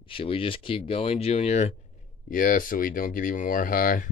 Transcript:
Should we just keep going, Junior? Yeah, so we don't get even more high.